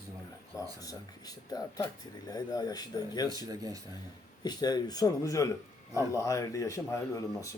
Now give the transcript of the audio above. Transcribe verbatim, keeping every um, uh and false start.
Var. Bağırsak işte ta, takdir ilahi, daha yaşı da genç. Yaşı da genç aynen. İşte sonumuz ölüm. Allah hayırlı yaşam, hayırlı ölüm nasip.